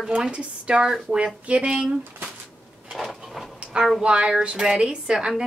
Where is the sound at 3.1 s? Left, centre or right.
Centre.